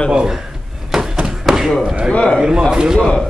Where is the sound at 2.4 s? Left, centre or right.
Centre.